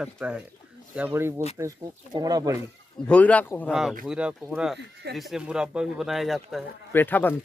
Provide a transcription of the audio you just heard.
लगता है क्या बड़ी बोलते हैं इसको, कोहड़ा बड़ी, भूरा कोहरा। हाँ, भूरा कोहरा, जिससे मुरब्बा भी बनाया जाता है, पेठा बनता।